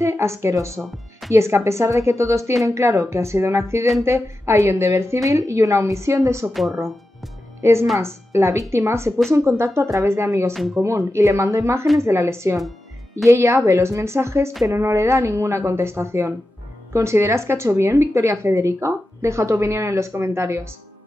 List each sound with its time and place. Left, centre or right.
0.0 s a woman's voice: right
6.5 s speech: centre
8.0 s a woman's voice: right
10.5 s speech: centre
10.8 s a woman's voice: right